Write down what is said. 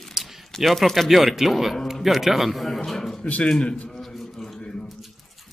Jag plockar björklöven. Hur ser den ut?